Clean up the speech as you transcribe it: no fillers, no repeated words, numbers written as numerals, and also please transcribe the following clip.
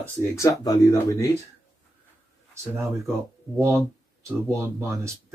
That's the exact value that we need. So now we've got 1 to the 1 minus